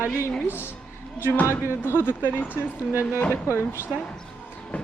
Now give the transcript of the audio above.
Ali'ymiş. Cuma günü doğdukları için isimlerini öyle koymuşlar.